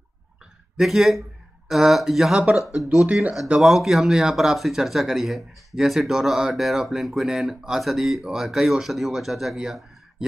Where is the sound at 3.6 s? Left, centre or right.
Centre.